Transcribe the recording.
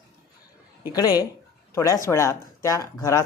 इकडे थोड्याच वेळात त्या घरात.